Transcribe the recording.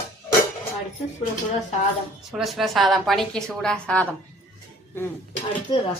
அடுத்து சுட சுட சாதம். சுட சுட சாதம், பனிக்கு சூடாக சாதம். அடுத்து ரசம்.